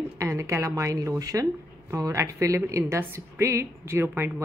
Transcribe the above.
And calamine lotion, or available in the spray 0.1.